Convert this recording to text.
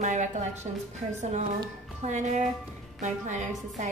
My Recollections personal planner, my planner society.